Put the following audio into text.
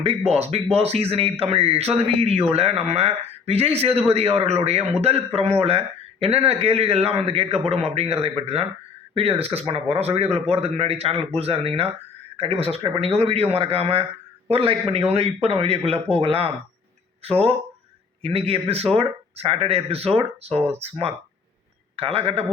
Bigg Boss season 8 Tamil. So அந்த வீடியோவில் நம்ம விஜய் சேதுபதி அவர்களுடைய முதல் ப்ரொமோவில் என்னென்ன கேள்விகள்லாம் வந்து கேட்கப்படும் அப்படிங்கிறதை பற்றி தான் வீடியோ டிஸ்கஸ் பண்ண போகிறோம். ஸோ வீடியோக்குள்ளே போகிறதுக்கு முன்னாடி சேனல் புதுசாக இருந்தீங்கன்னா கண்டிப்பாக சப்ஸ்கிரைப் பண்ணிக்கோங்க. வீடியோ மறக்காமல் ஒரு லைக் பண்ணிக்கோங்க. இப்போ நம்ம வீடியோக்குள்ளே போகலாம். ஸோ இன்றைக்கி episode Saturday episode. So சும்மா களை கட்ட.